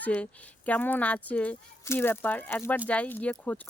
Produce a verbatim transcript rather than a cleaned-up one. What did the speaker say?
কেমন আছে, কী ব্যাপার, একবার যাই গিয়ে খোঁজ।